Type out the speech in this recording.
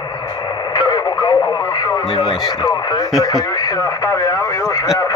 Czekaj, bo gałką ruszyłem No właśnie. Niechcący. Czekaj, już się nastawiam, już wiatr.